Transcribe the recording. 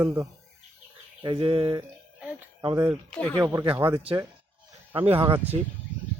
তো এই যে আমাদের একে অপরকে হাওয়া দিচ্ছে, আমি হাওয়া খাচ্ছি।